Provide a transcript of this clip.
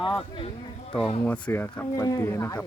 ต่องัวเสือครับสวัสดีนะครับ